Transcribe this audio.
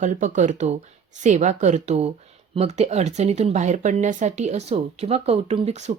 संकल्प करतो, सेवा करतो, मग ते अडचणीतून बाहेर पडण्यासाठी असो किंवा कौटुंबिक सुख.